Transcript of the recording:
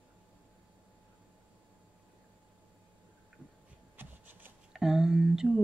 And